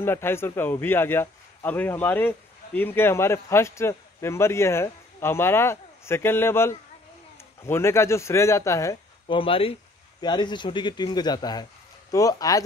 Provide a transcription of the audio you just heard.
में 2800 रुपया वो भी आ गया। अब हमारे टीम के हमारे फर्स्ट मेंबर ये है। हमारा सेकेंड लेवल होने का जो श्रेय जाता है वो हमारी प्यारी सी छोटी की टीम को जाता है। तो आज।